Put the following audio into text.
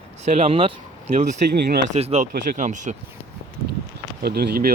Selamlar. Yıldız Teknik Üniversitesi Davutpaşa Kampüsü. Gördüğünüz gibi.